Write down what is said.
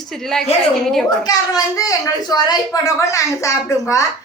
Relax ஆகிட்டு video. ஊர்க்காரர் வந்து எங்களுக்கு சோறாக்கி போட்டா கூட நாங்கள் சாப்பிடுவோங்க.